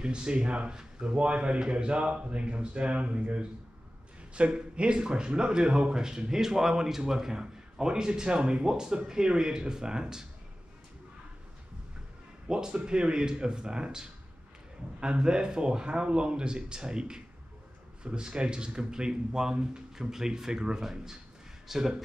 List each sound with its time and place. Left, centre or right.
0.0 s a man's voice: centre
12.4 s speech: centre